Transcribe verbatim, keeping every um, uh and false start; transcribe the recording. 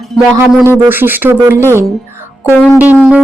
মহামুনি বশিষ্ঠ বললেন, কৌণ্ডিন্য।